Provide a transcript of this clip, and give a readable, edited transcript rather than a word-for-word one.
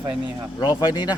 ไฟต์นี้ครับ รอไฟต์นี้นะ